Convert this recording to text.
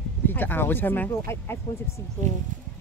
ที่จะเอาใช่ไหม Pro iPhone 14 Pro.